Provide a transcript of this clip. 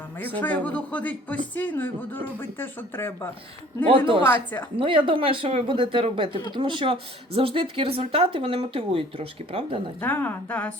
Якщо я добре. буду ходити постійно і буду робити те, що треба, не Отож. лінуватися. Ну, я думаю, що ви будете робити, тому що завжди такі результати, вони мотивують трошки, правда, Надя? Да.